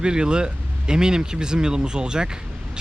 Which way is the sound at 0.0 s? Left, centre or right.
Right.